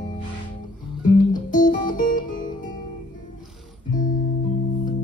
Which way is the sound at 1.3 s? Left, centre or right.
Left.